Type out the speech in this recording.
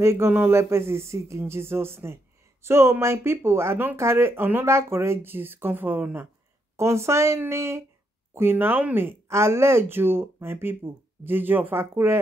May God not let person sick in Jesus' name. So my people, I don carry another correct gist come for una concerning Queen Naomi allege o, my people, Deji of Akure.